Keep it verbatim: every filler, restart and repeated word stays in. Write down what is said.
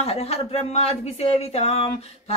Harihara బ్రహ్మాదిసేవితాం.